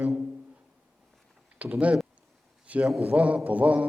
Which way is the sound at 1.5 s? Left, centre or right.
Right.